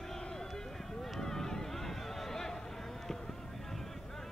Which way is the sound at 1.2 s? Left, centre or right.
Centre.